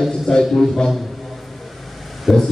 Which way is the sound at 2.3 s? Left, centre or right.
Centre.